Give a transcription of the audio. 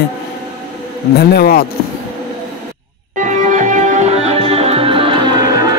धन्यवाद।